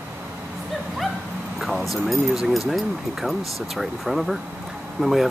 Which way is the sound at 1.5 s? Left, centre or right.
Centre.